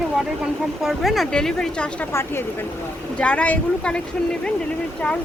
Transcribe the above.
Order confirm করবেন আর delivery চার্জটা পাঠিয়ে দিবেন। যারা এগুলো কালেকশন নেবেন, ডেলিভারি চার্জ।